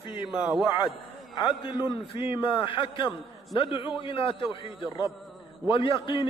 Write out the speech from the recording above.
فيما وعد، عدل فيما حكم. ندعو إلى توحيد الرب واليقين.